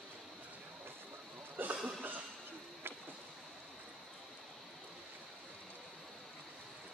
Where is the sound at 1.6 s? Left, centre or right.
Right.